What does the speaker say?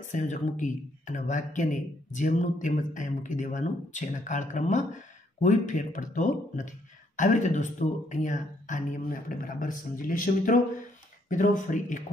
સંયોજક મૂકી અને વાક્યને જેમનું તેમ જ અહીંયા મૂકી દેવાનું છે. એના કાળક્રમમાં કોઈ ફેર પડતો નથી. આવી રીતે દોસ્તો, અહીંયા આ નિયમને આપણે બરાબર સમજી લઈશું. મિત્રો, ફરી એક.